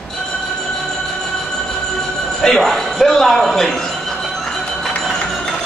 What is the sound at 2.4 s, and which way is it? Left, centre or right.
A man's voice, centre.